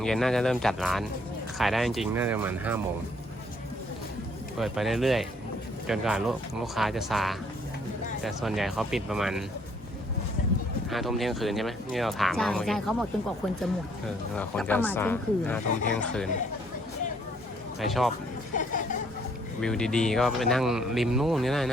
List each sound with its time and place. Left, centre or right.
0.0 s speech: centre
4.5 s speech: centre
10.8 s speech: centre
17.7 s speech: centre
18.5 s a sound: left
19.6 s speech: centre